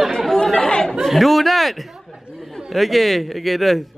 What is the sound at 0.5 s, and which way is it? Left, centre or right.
Chatter, left.